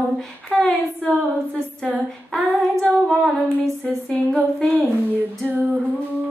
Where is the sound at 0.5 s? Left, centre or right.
Centre.